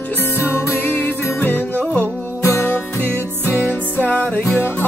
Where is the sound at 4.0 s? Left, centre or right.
Left.